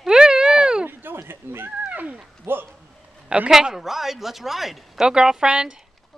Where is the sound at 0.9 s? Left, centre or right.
Right.